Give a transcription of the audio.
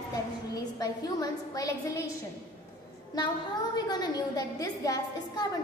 That is released by humans while exhalation. Now, how are we going to know that this gas is carbon